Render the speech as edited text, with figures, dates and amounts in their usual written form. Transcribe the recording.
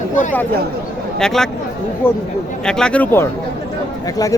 1 লাখ, 1 লাখের উপর, 1 লাখের।